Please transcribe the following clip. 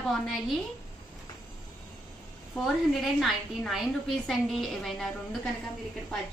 బాగున్నాయి. 499 రూపీస్ అండి. ఏమైనా రెండు కనుక మీరు ఇక్కడ.